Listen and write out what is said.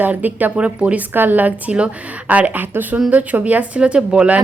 চারদিকটা পুরো পরিষ্কার লাগছিল, আর এত সুন্দর ছবি আসছিল যে বলার।